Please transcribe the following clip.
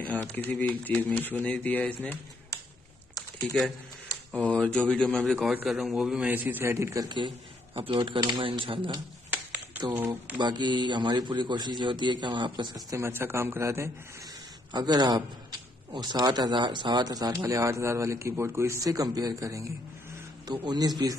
किसी भी चीज़ में इशू नहीं दिया है इसने, ठीक है। और जो वीडियो मैं रिकॉर्ड कर रहा हूँ वो भी मैं इसी से एडिट करके अपलोड करूँगा इंशाल्लाह। तो बाकी हमारी पूरी कोशिश ये होती है कि हम आपका सस्ते में अच्छा काम करा दें। अगर आप वो 7,000 वाले 8,000 वाले कीबोर्ड को इससे कंपेयर करेंगे तो 19-20।